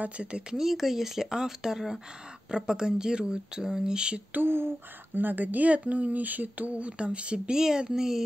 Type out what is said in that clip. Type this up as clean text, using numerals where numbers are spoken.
Этой книгой, если автор пропагандирует нищету, многодетную нищету, там все бедные.